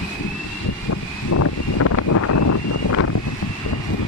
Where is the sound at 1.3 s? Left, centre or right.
Left.